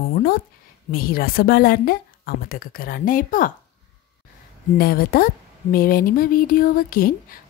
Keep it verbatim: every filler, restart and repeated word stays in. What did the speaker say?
වුණොත් මෙහි රස බලන්න අමතක කරන්න එපා. නැවතත් මෙවැනිම වීඩියෝවකින්.